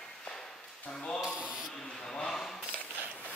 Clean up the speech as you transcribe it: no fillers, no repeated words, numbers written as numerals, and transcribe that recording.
한번 있는 상황.